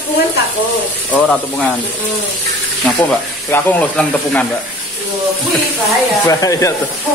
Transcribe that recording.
Tepungan kakung. Oh, ora tepungan. Ngapa, Mbak? Kakung lho seneng tepungan, Mbak. Lho, kuwi bahaya. Bahaya tuh.